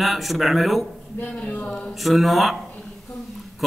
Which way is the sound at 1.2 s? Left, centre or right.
Left.